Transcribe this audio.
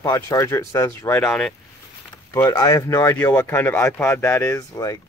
iPod charger, it says right on it. But I have no idea what kind of iPod that is. Like,